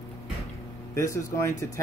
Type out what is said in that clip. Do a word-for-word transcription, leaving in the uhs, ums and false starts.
This is going to